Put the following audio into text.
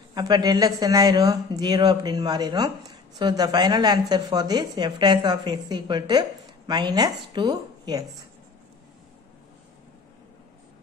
அப்போ Dell X என்ன ஆயிரும்? 0 அப்படின்னு மாறிடும். So the final answer for this f dash of x equal to minus 2x.